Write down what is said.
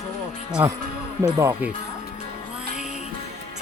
อ้าวไม่บอกอีก